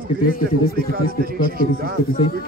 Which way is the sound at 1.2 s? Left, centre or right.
Right.